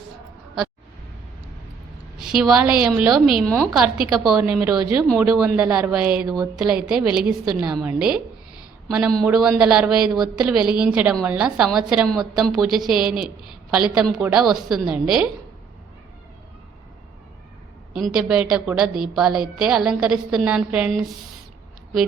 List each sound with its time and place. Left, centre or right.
2.2 s a woman's voice: centre
17.9 s a woman's voice: centre